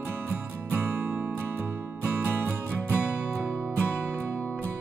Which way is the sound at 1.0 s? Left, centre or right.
Right.